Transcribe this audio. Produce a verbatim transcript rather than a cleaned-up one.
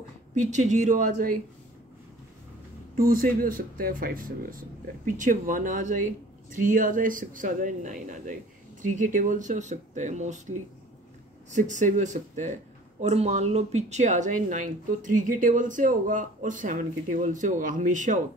पीछे जीरो आ जाए, टू से भी हो सकता है, फाइव से भी हो सकता है। पीछे वन आ जाए, थ्री आ जाए, सिक्स आ जाए, नाइन आ जाए, थ्री के टेबल से हो सकता है मोस्टली, सिक्स से भी हो सकता है। और मान लो पीछे आ जाए नाइन तो थ्री के टेबल से होगा और सेवन के टेबल से होगा, हमेशा होता।